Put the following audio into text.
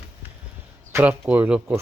Trap qoyulub.